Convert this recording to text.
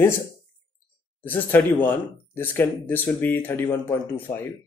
Means this is 31, this will be 31.25.